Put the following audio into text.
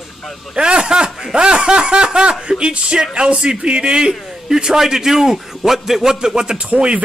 Eat shit, LCPD! You tried to do what the toy.